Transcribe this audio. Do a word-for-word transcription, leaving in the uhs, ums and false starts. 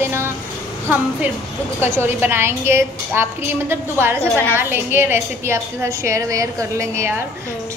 देना, हम फिर कचौरी बनाएंगे आपके लिए, मतलब दोबारा से बना लेंगे, रेसिपी आपके साथ शेयर वेयर कर लेंगे यार।